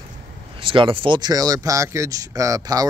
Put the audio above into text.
It's got a full trailer package, power.